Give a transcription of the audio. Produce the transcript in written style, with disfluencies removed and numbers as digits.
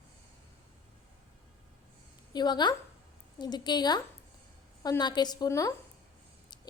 ಇವಾಗ ಇದಕ್ಕೆ ಈಗ ಒಂದು 4-5 ಸ್ಪೂನು.